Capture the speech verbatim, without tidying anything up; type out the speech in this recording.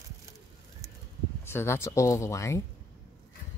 So that's all the way.